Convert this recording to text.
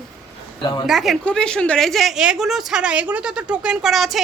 দেখেন খুবই সুন্দর। এই যে এগুলো ছাড়া, এগুলো তো টোকেন করা আছে।